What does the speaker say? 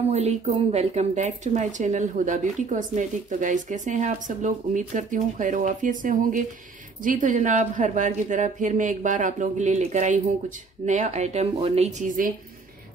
अस्सलामुअलैकुम, welcome back to my channel Huda Beauty Cosmetic. तो guys कैसे हैं आप सब लोग? उम्मीद करती हूँ खैर आफियत से होंगे जी। तो जनाब हर बार की तरह फिर मैं एक बार आप लोगों के लिए लेकर आई हूँ कुछ नया आइटम और नई चीज़ें।